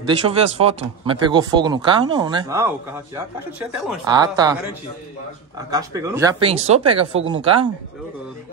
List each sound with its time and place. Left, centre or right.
0.1 s speech: centre
5.7 s speech: centre